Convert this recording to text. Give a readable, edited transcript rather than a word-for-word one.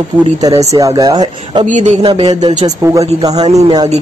पूरी तरह से आ गया है। अब ये देखना बेहद दिलचस्प होगा कि कहानी में आगे।